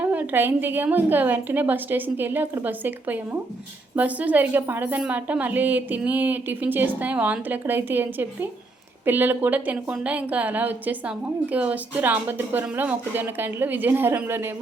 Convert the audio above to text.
Train దిగాము, ఇంకా వెంటనే బస్ స్టేషన్కి వెళ్ళి అక్కడ బస్సు ఎక్కిపోయాము. బస్సు సరిగ్గా పడదనమాట. మళ్ళీ తిని టిఫిన్ చేస్తే వాంతులు ఎక్కడైతే అని చెప్పి పిల్లలు కూడా తినకుండా ఇంకా అలా వచ్చేసాము. ఇంకా వస్తూ రామభద్రపురంలో మొక్కజొన్న కండ్లు, విజయనగరంలోనేమో.